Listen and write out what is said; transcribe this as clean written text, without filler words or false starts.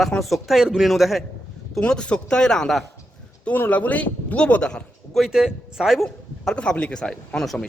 হনো চোখ থাইয়েরে দুনিয়া ন দেহে, তো উনর তো চোখ থাইয়েরে আঁধা। তো উনল্লা বুলি দুয়ো বদহার, উগ্গা ইতে চাইবো, আর উগ্গা পাবলিকে চাইবো, হনো সমস্যা।